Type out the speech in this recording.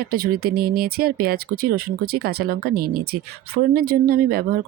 একটা ঝুড়িতে নিয়ে নিয়েছি, আর পেঁয়াজ কুচি, রসুন কুচি, কাঁচা লঙ্কা নিয়ে নিয়েছি। ফোড়নের জন্য আমি ব্যবহার